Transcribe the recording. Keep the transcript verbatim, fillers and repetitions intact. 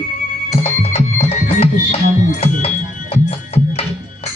আমি তো শান্ত।